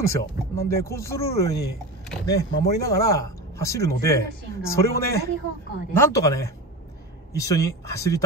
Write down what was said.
んですよ。なんで交通ルールにね、守りながら走るので、それをね、なんとかね、一緒に走りたい。